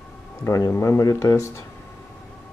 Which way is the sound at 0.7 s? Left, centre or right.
Left.